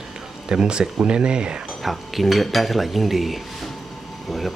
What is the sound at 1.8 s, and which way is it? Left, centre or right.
Speech, centre.